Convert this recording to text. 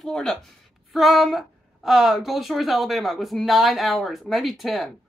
Florida. From Gulf Shores, Alabama. It was 9 hours, maybe 10.